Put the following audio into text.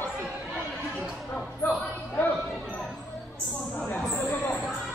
Go, go, go.